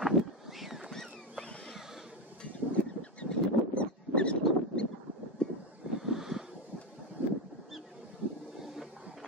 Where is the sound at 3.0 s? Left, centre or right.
Left.